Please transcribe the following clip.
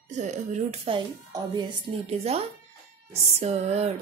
So root file, obviously it is a surd.